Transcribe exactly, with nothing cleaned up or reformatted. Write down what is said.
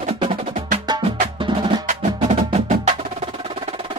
(no speech)